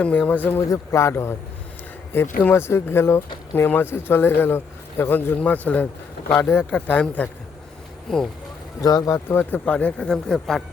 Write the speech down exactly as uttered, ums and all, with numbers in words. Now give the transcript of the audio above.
মে মাসের মধ্যে ফ্লাড হয়। এপ্রিল মাসে গেল, মে মাসে চলে গেল, এখন জুন মাস চলে। ফ্লাডের একটা টাইম থাকে। হুম জল বাড়তে বাড়তে ফ্লাডের একটা টাইম থাকে। ফ্লাড।